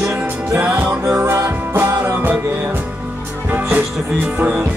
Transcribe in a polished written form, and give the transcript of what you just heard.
Down to rock bottom again, with just a few friends.